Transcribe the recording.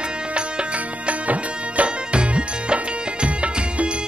(no speech)